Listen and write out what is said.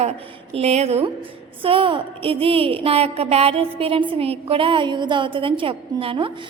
లేదు. సో ఇది నా యొక్క బ్యాడ్ ఎక్స్పీరియన్స్ మీకు కూడా యూజ్ అవుతుందని చెప్తున్నాను.